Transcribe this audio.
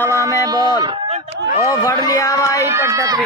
हवा में बॉल, ओ फड़ लिया भाई पट्टक।